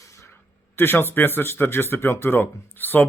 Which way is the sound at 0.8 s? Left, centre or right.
Left.